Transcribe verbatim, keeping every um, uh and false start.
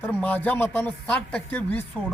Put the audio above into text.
तर माझ्या मतानं साठ टक्के वीज सोड.